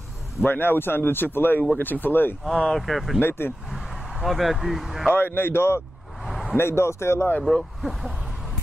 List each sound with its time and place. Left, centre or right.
0.5 s speech: left
2.4 s speech: centre
3.2 s speech: left
3.7 s speech: centre
5.1 s speech: left
6.2 s a sound: centre
6.5 s speech: left
7.5 s speech: centre